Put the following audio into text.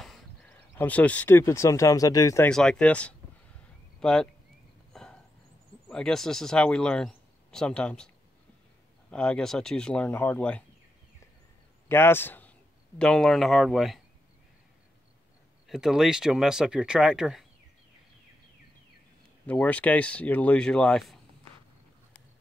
I'm so stupid sometimes I do things like this, but I guess this is how we learn sometimes. I guess I choose to learn the hard way. Guys, don't learn the hard way. At the least, you'll mess up your tractor. The worst case, you'll lose your life.